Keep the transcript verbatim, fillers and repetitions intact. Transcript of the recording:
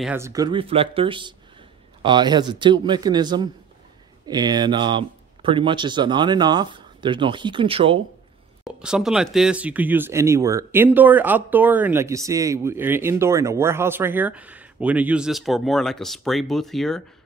It has good reflectors. Uh, it has a tilt mechanism, and um, pretty much it's an on and off. There's no heat control. Something like this you could use anywhere, indoor, outdoor, and like you see, indoor in a warehouse right here. We're gonna use this for more like a spray booth here.